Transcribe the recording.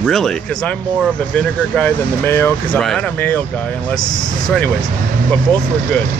Really? Because I'm more of a vinegar guy than the mayo, because I'm not a mayo guy unless... So anyways, but both were good.